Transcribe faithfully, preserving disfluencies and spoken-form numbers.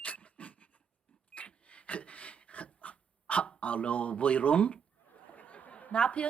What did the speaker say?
Ha, alo, buyurun. Ne yapıyorsun?